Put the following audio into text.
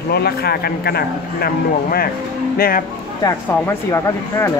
ลดราคากันกระหน่ำนำหน่วงมากเนี่ยครับจาก 2,495 เหลือ